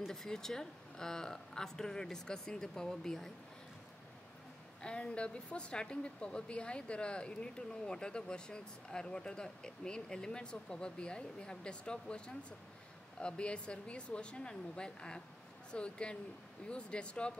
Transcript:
In the future after discussing the Power BI. And before starting with Power BI, you need to know what are the versions or what are the main elements of Power BI. We have desktop versions, BI service version and mobile app. So you can use desktop.